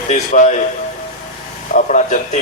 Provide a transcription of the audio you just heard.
જગદીશભાઈ, આપણા જયંતિ.